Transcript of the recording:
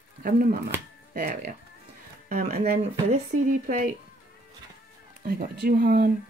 Come to mama. There we are. And then for this CD plate, I got Jooheon.